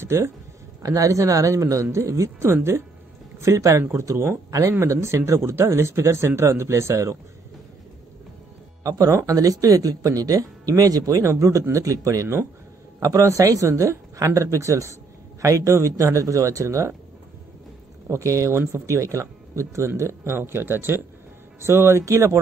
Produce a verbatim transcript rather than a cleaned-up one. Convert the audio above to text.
வச்சுட்டு அந்த horizontal arrangement வந்து வித் வந்து ஃபில் பேரண்ட் கொடுத்துருவோம். அலைன்மெண்ட் வந்து சென்டரை கொடுத்தா அந்த லிஸ்ட் பிக்கர் சென்டரை வந்து பிளேஸ் ஆயிரும். அப்புறம் அந்த list bigger click பண்ணிவிட்டு இமேஜ் போய் நம்ம ப்ளூடூத் வந்து கிளிக் பண்ணிடணும். அப்புறம் சைஸ் வந்து hundred pixels, ஹைட்டும் with hundred pixel வச்சுருங்க. Okay, one fifty வைக்கலாம் வித் வந்து. ஆ ஓகே வச்சாச்சு. ஸோ அது கீழே போன.